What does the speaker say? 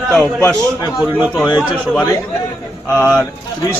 একটা অভ্যাসে পরিণত হয়েছে সবারই। আর 30